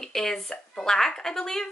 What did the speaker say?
Is black, I believe.